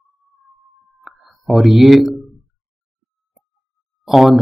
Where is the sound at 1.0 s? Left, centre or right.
Centre.